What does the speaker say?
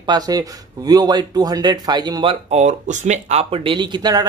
पास है Vivo Y200 5G mobile और उसमें आप डेली कितना डाटा।